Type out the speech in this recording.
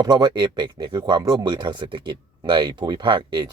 เพราะว่าเอเปกเนี่ยคือความร่วมมือทางเศรษฐกิจในภูมิภาคเอ